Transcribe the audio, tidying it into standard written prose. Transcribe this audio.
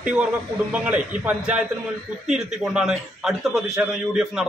പട്ടികവർഗ കുടുംബങ്ങളെ ഈ പഞ്ചായത്തിന് മുന്നിൽ കുത്തിയിരുത്തിക്കൊണ്ടാണ് അടുത്ത പ്രതിഷേധം UDF നടത്തുന്നത്.